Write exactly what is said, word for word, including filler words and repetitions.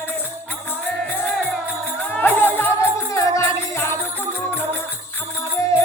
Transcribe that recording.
అయ్యో యాదగుతే గాని ఆదుకుందు అమ్మవే.